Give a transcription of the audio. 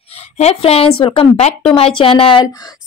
Hey friends, welcome back to my channel.